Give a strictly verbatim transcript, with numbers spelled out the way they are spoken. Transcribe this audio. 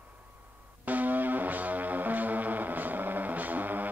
(no speech)